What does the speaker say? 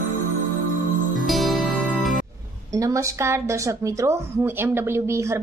નમસ્કાર દર્શક મિત્રો, હું MWB.